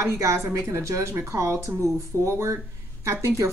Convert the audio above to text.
Of you guys are making a judgment call to move forward. I think your